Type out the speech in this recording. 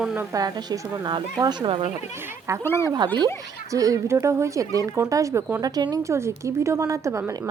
প্যারাটা শেষ হলো না হলো, পড়াশোনার ব্যাপারে ভাবি। এখন আমি ভাবি যে এই ভিডিওটা হয়েছে, দেন কোনটা আসবে, কোনটা ট্রেন্ডিং চলছে, কী ভিডিও বানাতে হবে, মানে।